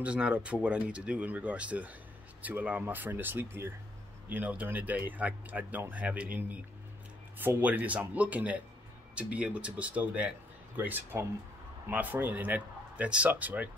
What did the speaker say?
I'm just not up for what I need to do in regards to allow my friend to sleep here, you know, during the day. I don't have it in me for what it is I'm looking at to be able to bestow that grace upon my friend. And that sucks, right?